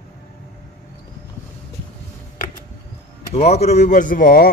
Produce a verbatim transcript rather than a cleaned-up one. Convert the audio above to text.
दुआ करो व्यूअर्स हवा।